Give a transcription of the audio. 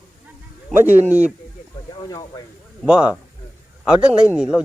มายืนหนีบ บ่ เอาจังได๋นี่ เรา